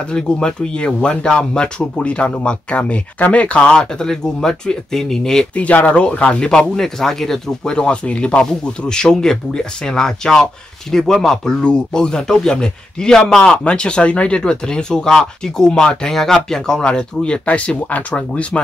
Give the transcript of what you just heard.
Atletico Madrid ရဲ့ Wanda Metropolitano မှာကန်မယ်။ကန်မဲ့အခါ Atletico Madrid အသင်းအနေနဲ့တေချာတာတော့အခါလီဗာပူးနဲ့ကစားခဲ့တဲ့သူတို့ပွဲတုန်းကဆိုရင်လီဗာပူးကိုသူတို့ရှုံးခဲ့ဖူးတဲ့အစဉ်လာကြောင့်ဒီနေ့ပွဲမှာဘလူပုံစံတုံ့ပြန်မလဲ။ဒီနေရာမှာ Manchester United အတွက်သတင်းဆိုးကဒီကိုမှာဒဏ်ရာကပြန်ကောင်းလာတဲ့သူတို့ရဲ့တိုက်စစ်မှူး Antoine Griezmann။